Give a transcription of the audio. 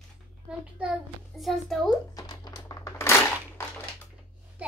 Mam tutaj z dołu?